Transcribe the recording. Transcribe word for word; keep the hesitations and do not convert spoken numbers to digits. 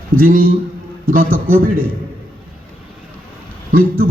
যিনি গত কোভিডে মৃত্যু।